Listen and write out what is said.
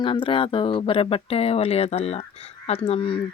ಅಂದರೆ ಅದು ಬರೀ ಬಟ್ಟೆ ಹೊಲಿಯೋದಲ್ಲ, ಅದು ನಮ್ಮ.